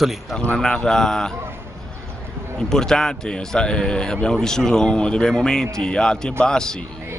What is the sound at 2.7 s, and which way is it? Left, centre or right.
A man's voice, centre.